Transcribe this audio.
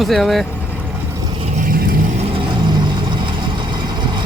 છે હવે.